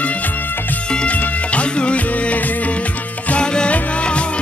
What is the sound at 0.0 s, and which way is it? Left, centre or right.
Music, left.